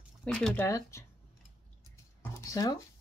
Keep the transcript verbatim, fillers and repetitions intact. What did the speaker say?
We do that. So.